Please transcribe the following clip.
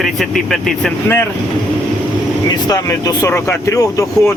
35 центнер, містами до 43 доходить.